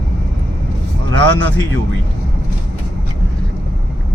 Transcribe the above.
રાહ નથી જોવી.